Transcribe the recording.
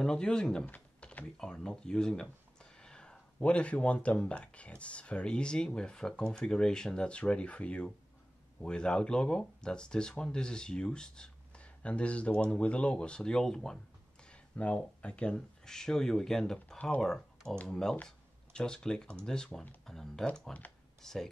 Not using them. We are not using them. What if you want them back? It's very easy. We have a configuration that's ready for you without logo. That's this one. This is used. And this is the one with the logo, so the old one. Now I can show you again the power of Meld. Just click on this one and on that one. Say